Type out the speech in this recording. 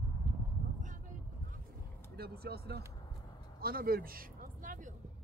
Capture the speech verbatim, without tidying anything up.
اینه بوسی اصلا. أنا بربش. اصلا بیو.